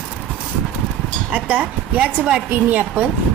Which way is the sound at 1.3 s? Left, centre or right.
Right.